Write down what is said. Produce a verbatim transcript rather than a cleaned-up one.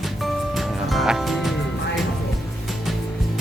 ไป